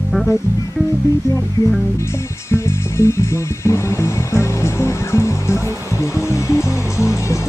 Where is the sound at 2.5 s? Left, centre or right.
Left.